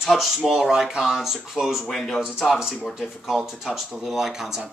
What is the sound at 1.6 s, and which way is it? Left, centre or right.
Speech, right.